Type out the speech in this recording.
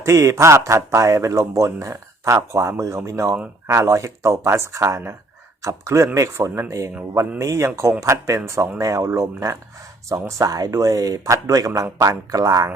ที่ภาพถัดไปเป็นลมบนนะฮะภาพขวามือของพี่น้อง 500 เฮกโตปาสคาลนะขับเคลื่อนเมฆฝนนั่นเอง วันนี้ยังคงพัดเป็น 2 แนวลมนะสองสายด้วยพัดด้วยกำลังปานกลาง